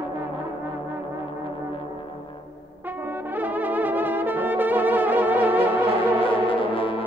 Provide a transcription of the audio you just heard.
(no speech)